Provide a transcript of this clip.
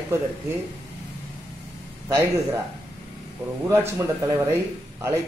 அழைப்பதற்கு தயங்குகிறார். ஒரு ஊராட்சி மன்ற தலைவரை அழைத்து.